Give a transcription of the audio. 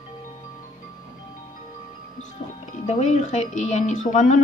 دوائر يعني صغننه.